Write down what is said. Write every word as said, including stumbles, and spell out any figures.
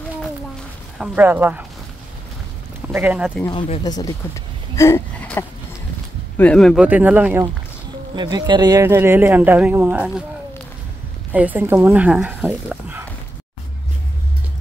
Umbrella. Lagay natin yung umbrella sa likod. may, may buti na lang yung may carrier na Lily. Ang daming mga ano. Ayusin ko muna ha. Wait lang.